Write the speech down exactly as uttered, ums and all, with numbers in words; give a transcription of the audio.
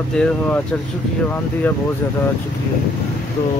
तेज़ हवा चल चुकी है, आंधी है बहुत ज़्यादा आ चुकी है। तो।